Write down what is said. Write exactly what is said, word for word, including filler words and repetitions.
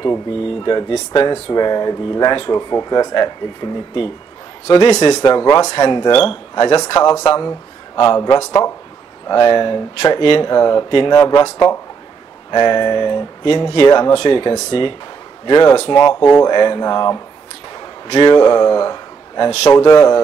To be the distance where the lens will focus at infinity. So this is the brass handle. I just cut off some uh, brass stock and thread in a thinner brass stock, and in here, I'm not sure you can see, drill a small hole and um, drill a, and solder.